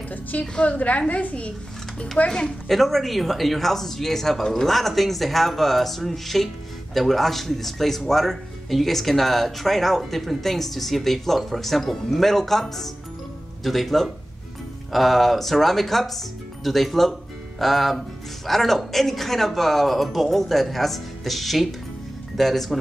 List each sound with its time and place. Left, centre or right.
0.1 s a sound: left
0.6 s a woman's voice: left
2.2 s a woman's voice: left
2.7 s speech: centre